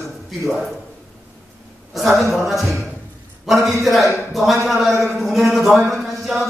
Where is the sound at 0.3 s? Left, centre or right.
Centre.